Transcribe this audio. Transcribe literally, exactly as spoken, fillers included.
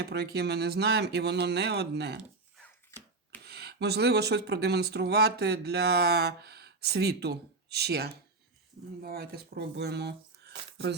Про яке ми не знаємо, і воно не одне. Можливо, щось продемонструвати для світу ще. Ну, давайте спробуємо.